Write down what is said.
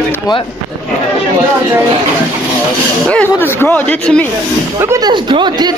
What? Look at what this girl did to me. Look what this girl did.